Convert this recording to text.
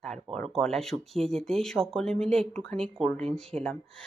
তারপর গলা শুকিয়ে যেতে সকলে মিলে একটুখানি কোল্ড ড্রিঙ্কস খেলাম।